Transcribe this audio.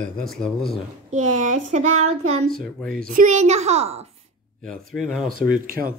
That's level, isn't it? Yeah, it's about So it weighs 3.5. Yeah, 3.5. So we'd count.